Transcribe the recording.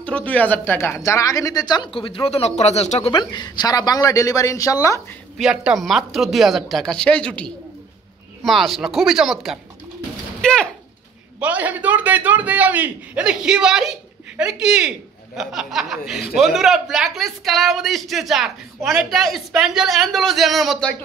মাত্র 2000 টাকা। যারা আগে নিতে চান খুবই দ্রুত নক করার চেষ্টা করবেন, সারা বাংলা ডেলিভারি ইনশাল্লাহ। পিয়ারটা মাত্র 2000 টাকা, সেই জুটি মাশাআল্লাহ খুবই চমৎকার। ভাই আমি দৌড় দেই, দৌড় দেই আমি। এটা কি ভাই, এটা কি? বন্ধুরা ব্ল্যাকলেস কালারের মধ্যে স্ট্রেচার, অনেকটা স্প্যাঞ্জেল অ্যান্ডালুজিয়ানের মতো। একটু।